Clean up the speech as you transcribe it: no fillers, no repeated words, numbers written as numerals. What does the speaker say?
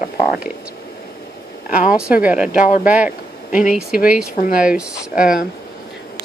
Of pocket. I also got $1 back in ECBs from those.